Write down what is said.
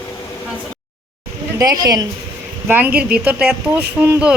দেখেন বাঙ্গির ভিতরটা এত সুন্দর।